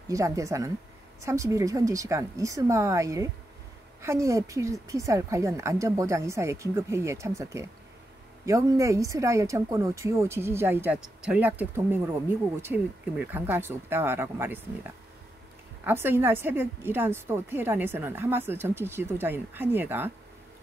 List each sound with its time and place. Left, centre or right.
0.1 s a woman's voice: centre